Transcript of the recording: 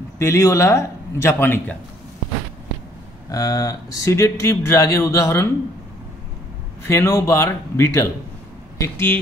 পেলিওলা জাপানিকা। Sedative ড্রাগের উদাহরণ phenobarbital. একটি।